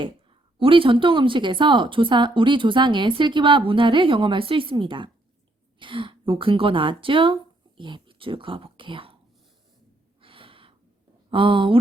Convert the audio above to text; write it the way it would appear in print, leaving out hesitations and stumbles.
우리 전통 음식에서 우리 조상의 슬기와 문화를 경험할 수 있습니다. 요 근거 나왔죠? 예, 밑줄 그어볼게요.